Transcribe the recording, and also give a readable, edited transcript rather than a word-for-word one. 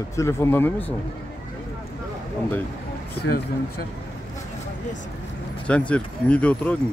Телефоннан емес ол. Андай. Связьдан шығар. Жансерік неде отыр ау деймін.